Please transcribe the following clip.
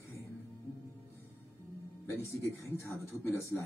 Okay. Wenn ich Sie gekränkt habe, tut mir das leid.